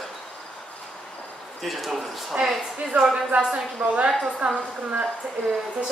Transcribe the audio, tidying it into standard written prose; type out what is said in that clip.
Diyeceklerim bu kadar. Sağ olun. Evet, biz de organizasyon ekibi olarak Toscano takımına teşekkür